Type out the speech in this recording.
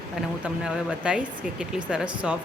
અને હું તમને હવે બતાવીશ કે કેટલી સરસ સોફ્ટ.